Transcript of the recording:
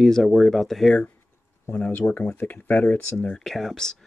I worry about the hair. When I was working with the Confederates and their caps.